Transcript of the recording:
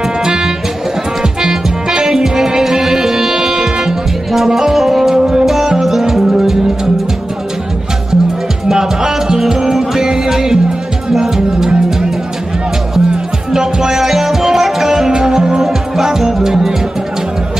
Baba Dr. Yaya Abubakar.